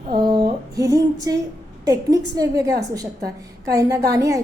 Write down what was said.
हिलिंगचे techniques वेगवेगळ्या असू शकतात. काहींना गाणी.